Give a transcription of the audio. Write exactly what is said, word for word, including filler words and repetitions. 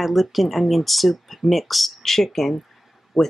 Lipton onion soup mix chicken with